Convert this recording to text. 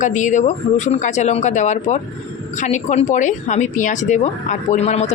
দিয়ে দেবো। রসুন কাঁচা লঙ্কা দেওয়ার পর খানিকক্ষণ পরে আমি পেঁয়াজ দেবো আর পরিমাণ মতো।